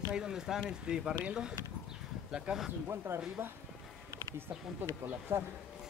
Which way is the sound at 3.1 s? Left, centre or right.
Right.